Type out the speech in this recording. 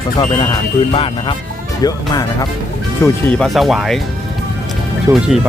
มันก็เป็นอาหารพื้นบ้านนะครับ เยอะมากนะครับ ชูชีปลาสวาย ชูชีปลา